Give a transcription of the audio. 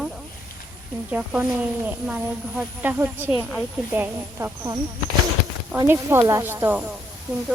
যখন এই মানে ঘরটা হচ্ছে আর কি দেয়, তখন অনেক ফল আসতো, কিন্তু।